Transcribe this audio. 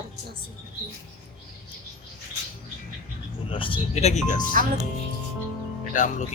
ফুল আসছে। এটা কি গাছ? আমলকি। এটা আমলকি।